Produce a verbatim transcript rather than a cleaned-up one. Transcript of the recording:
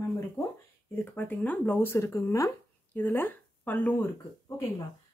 Ma'am இருக்கும். இதுக்கு பார்த்தீங்கன்னா ப்ளவுஸ் இருக்குங்க மேம். இதில் பல்லும் இருக்குது. ஓகேங்களா?